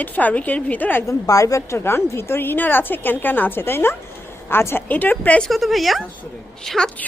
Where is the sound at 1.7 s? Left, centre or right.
Left.